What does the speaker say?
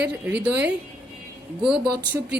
হৃদয়ে গোবৎস।